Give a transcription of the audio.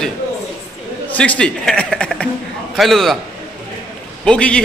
60 খাইলো দাদা। বউ কি কি?